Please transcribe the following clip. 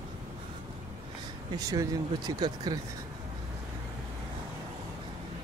Еще один бутик открыт.